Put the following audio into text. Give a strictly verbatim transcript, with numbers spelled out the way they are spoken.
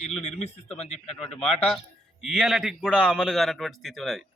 ఇల్లు నిర్మిస్తామని చెప్పినటువంటి మాట ఇయ్యాలటికి కూడా అమలు కానటువంటి స్థితి ఉన్నది.